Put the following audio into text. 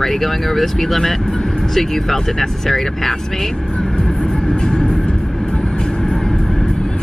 Already going over the speed limit, so you felt it necessary to pass me.